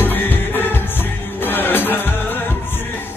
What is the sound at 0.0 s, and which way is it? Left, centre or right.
Music, left.